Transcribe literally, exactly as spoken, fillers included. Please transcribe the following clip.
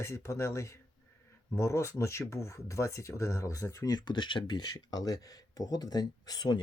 десять панелей. Мороз вночі був двадцять один градус. На цю ніч буде ще більший, але погода в день сонячна.